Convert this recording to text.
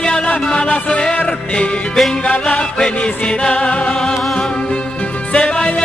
La mala suerte, venga la felicidad. Se vaya.